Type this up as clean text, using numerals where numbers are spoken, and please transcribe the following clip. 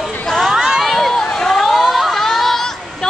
โด